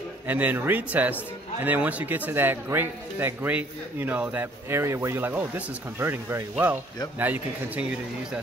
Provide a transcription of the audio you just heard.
And then retest. And then once you get to that great, you know, that area where you're like, oh, this is converting very well. Yep. Now you can continue to use that.